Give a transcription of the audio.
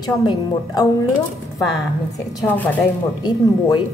Cho mình một âu nước và mình sẽ cho vào đây một ít muối.